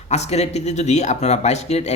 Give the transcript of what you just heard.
আজকের রেটটিতে যদি আপনারা 22 ক্যারেট।